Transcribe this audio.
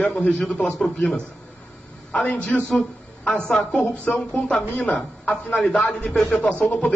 Regido pelas propinas. Além disso, essa corrupção contamina a finalidade de perpetuação do poder.